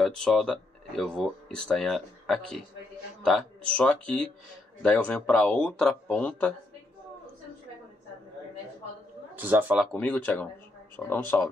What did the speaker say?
De solda, eu vou estanhar aqui, tá? Só que daí eu venho para outra ponta. Precisar falar comigo, Tiagão? Só dá um salve.